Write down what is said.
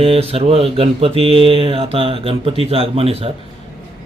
सर्व गणपती, आता गणपतीचं आगमन आहे सर.